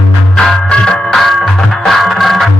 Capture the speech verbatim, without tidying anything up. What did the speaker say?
(no speech)